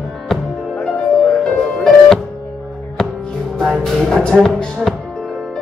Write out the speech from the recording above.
You might need protection.